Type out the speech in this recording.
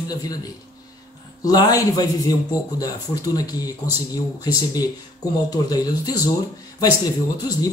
Da vida dele. Lá ele vai viver um pouco da fortuna que conseguiu receber como autor da Ilha do Tesouro, vai escrever outros livros.